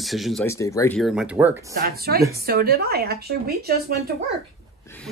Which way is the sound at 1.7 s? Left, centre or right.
Right.